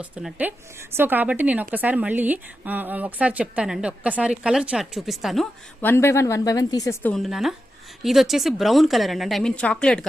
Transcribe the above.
వస్తున్నట్టే. So కాబట్టి నేను ఒక్కసారి మళ్ళీ ఒకసారి చెప్తానండి. ఒక్కసారి కలర్ చార్ట్ చూపిస్తాను. One by one, one by one తీసేస్తూ ఉండునానా. ఇది వచ్చేసి బ్రౌన్ కలర్ అండి, అంటే I mean chocolate.